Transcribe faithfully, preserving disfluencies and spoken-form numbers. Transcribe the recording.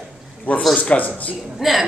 We're first cousins. Nem.